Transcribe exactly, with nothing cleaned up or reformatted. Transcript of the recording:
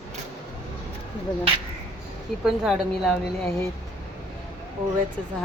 हे बघा, ही पण झाडं मी लावलेली आहेत. ओव्याचं झाड.